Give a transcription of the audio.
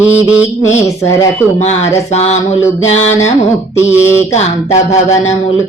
శ్రీ విఘ్నేశ్వర కుమార స్వాములు జ్ఞానముక్తి ఏకాంత భవనములు.